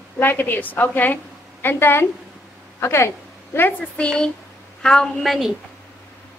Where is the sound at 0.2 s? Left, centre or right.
Left.